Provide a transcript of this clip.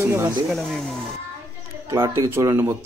ఉందండి. క్లారిటీగా చూడండి మొత్తం.